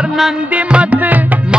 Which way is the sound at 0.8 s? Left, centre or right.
Right.